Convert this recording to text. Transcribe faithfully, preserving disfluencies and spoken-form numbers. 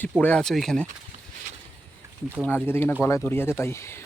পড়ে আছে ওইখানে, কিন্তু আজকে দেখি না গলায় দড়ি আছে, তাই।